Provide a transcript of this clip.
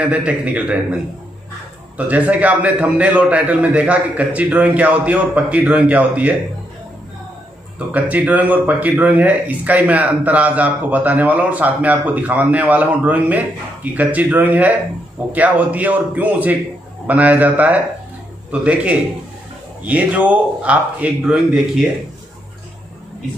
The technical tradesman. तो जैसा कि आपने थंबनेल और टाइटल में देखा कि कच्ची ड्राइंग क्या होती है और पक्की ड्राइंग क्या होती है, तो कच्ची ड्राइंग और पक्की ड्राइंग है, इसका ही मैं अंतर आज आपको बताने वाला हूँ और साथ में आपको दिखाने वाला हूँ ड्राइंग में कि कच्ची ड्राइंग है वो क्या होती है और क्यों उसे बनाया जाता है। तो देखिए, ये जो आप एक ड्राइंग देखिए, इस